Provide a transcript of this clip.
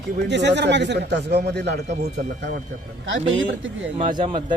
की बहीण जोरात चालली, पण तासगावमध्ये लाडका भाऊ चालला, काय वाटतं आपल्याला? काय पहिली मी प्रतिक्रिया आहे? माझ्या मतदार.